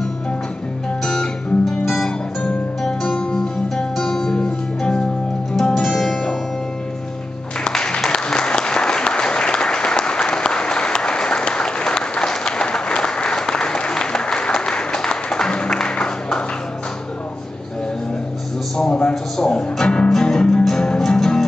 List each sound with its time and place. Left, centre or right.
1.0 s music: centre
3.9 s music: centre
4.4 s music: left
5.8 s music: centre
7.7 s applause: left
18.8 s a sound: left
19.3 s music: centre